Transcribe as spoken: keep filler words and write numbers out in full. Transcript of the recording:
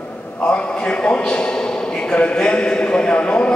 Anche oggi i credenti come allora.